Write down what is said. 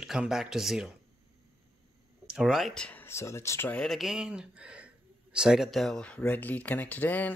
Come back to 0. All right, so let's try it again. So I got the red lead connected in.